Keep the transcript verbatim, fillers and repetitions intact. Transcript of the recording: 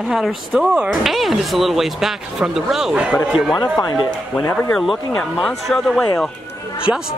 Hatter store. And it's a little ways back from the road. But if you want to find it, whenever you're looking at Monstro the Whale, just